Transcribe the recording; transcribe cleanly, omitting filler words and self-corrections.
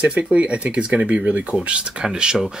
Specifically, I think is going to be really cool just to kind of show